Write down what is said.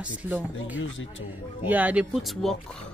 Law. They use it to work. Yeah, they put work.